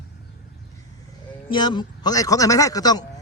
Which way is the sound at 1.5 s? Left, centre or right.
Centre.